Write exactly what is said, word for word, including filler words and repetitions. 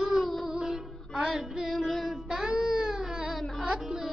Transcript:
Ardımızdan atlı.